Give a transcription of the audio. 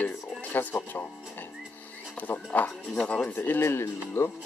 어떻게 할 수가 없죠. 예. 그래서 아, 이 녀석은 이제 111로.